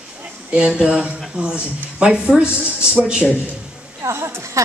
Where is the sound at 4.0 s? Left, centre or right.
Right.